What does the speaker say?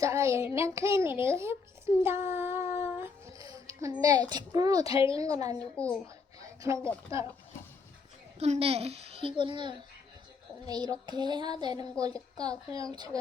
자, 열명 Q&A를 해보겠습니다. 근데 댓글로 달린 건 아니고 그런 게 없더라고요. 근데 이거는 왜 이렇게 해야 되는 거니까 그냥 제가.